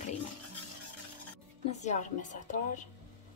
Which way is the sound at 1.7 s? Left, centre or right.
Centre.